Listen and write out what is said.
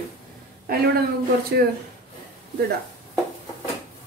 അതിലൂടെ നമുക്ക് കുറച്ച് ഇതിടാം.